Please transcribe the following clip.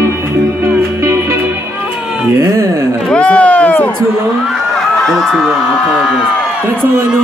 Yeah. Was that too long? A little too long. I apologize. That's all I know.